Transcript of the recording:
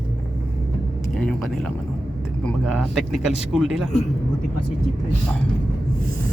Yan yung kanilang ano, kumbaga technical school nila. Buti pa si Chip eh.